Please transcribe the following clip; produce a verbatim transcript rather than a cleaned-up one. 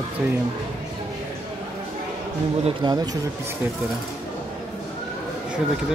Yine buradakiler de çocuk bisikletleri. Şuradaki de.